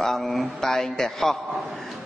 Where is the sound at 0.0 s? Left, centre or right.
Centre.